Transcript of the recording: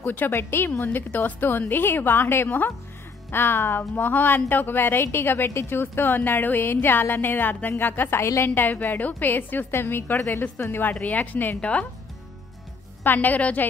కూర్చోబెట్టి ముందుకు తోస్తూ ఉంది. వాడేమో మొహం అంతా ఒక వెరైటీగా పెట్టి చూస్తూ ఉన్నాడు. ఏం చేయాలనేది అర్థం కాక సైలెంట్ అయిపోయాడు. ఫేస్ చూస్తే మీకు కూడా తెలుస్తుంది వాడి రియాక్షన్ ఏంటో. పండగ రోజు.